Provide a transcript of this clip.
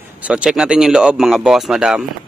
So check natin yung loob mga boss, madam.